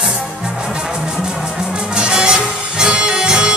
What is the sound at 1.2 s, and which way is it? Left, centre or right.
Music, right.